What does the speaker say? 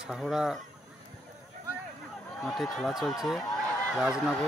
সাহরা মাঠে খেলা চলছে। রাজনগর।